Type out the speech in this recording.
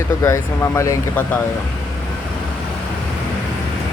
Ito guys, mamamalengke pa tayo.